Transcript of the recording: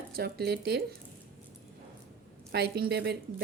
চকলেটের পাইপিং